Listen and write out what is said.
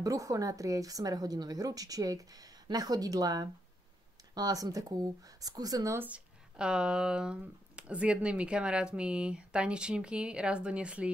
Brucho natrieť v smere hodinových ručičiek, na chodidlá. Mala som takú skúsenosť s jednými kamarátmi tanečníkmi. Raz donesli